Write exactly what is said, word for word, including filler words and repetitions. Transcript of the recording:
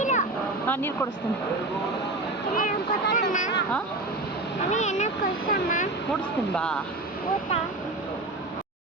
ಹಾಂ, ನೀರು ಕೊಡಿಸ್ತೀನಿ. ಹಾಂ, ಕೊಡಿಸ್ತೀನಿ ಬಾ.